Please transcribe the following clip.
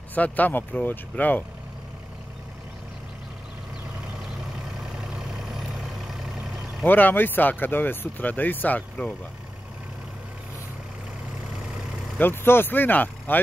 Sad tamo prođi, bravo. Moramo Isaka dovesti sutra, da Isak proba. Jel ti to slina?